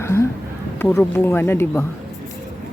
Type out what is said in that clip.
Puro bunga na, di ba?